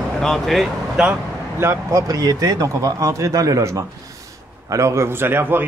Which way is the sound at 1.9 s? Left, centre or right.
Right.